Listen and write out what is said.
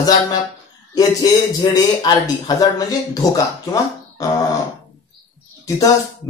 Hazard map, HAZARD, hazard म्हणजे धोका किंवा तिथं.